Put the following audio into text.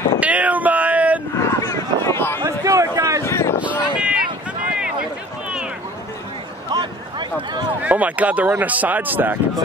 Ew, man! Let's do it, guys! Oh my God, they're running a side stack.